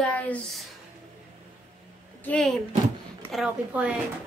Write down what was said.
Guys, game that I'll be playing.